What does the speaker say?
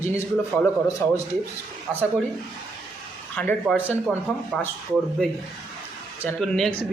জিনিসগুলো ফলো করো, সহজ টিপস, আশা করি 100% কনফার্ম পাস করবেই। তো নেক্সট।